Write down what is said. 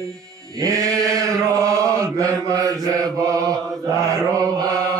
И род мир живо даровав.